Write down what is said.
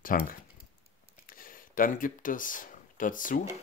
Tank. Dann gibt es dazu